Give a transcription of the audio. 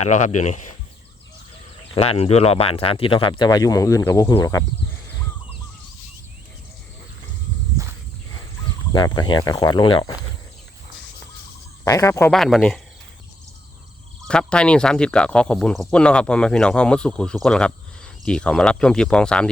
แล้วครับเดี๋ยวนี้ ลั่นอยู่รอบ้านสามทิศเนาะครับแต่ว่าอยู่หมองอื่นกับบ่ฮู้หรอกครับ น้ำกระแหงกระขอดลงแล้ว ไปครับเข้าบ้านมานี่ ครับท้ายนี้สามทิศก็ขอขอบคุณขอบคุณเนาะครับพ่อแม่พี่น้องเข้าหมดสุขุสุขคนละครับที่เข้ามารับชมคลิปของสาม